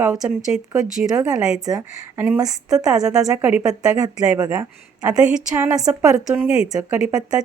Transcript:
पाव चमचा इतकं जिरं घालायचं आणि मस्त ताजा ताजा कढीपत्ता घातला आहे बघा. आता हे छान असं परतून घ्यायचं. कढीपत्ता.